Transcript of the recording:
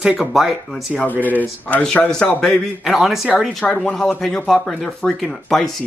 Take a bite and let's see how good it is. All right, let's try this out, baby. And honestly, I already tried one jalapeno popper and they're freaking spicy.